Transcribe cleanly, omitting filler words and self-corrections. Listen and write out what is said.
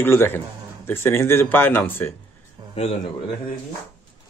এগুলো দেখেন, দেখছেন এখান থেকে যে পায়ে নামছে মেরুদণ্ডগুলো, দেখেন দেখি।